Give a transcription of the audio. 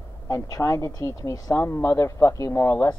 And trying to teach me some motherfucking moral lesson.